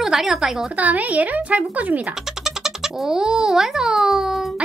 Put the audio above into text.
난리 났다 이거. 그 다음에 얘를 잘 묶어줍니다. 오, 완성!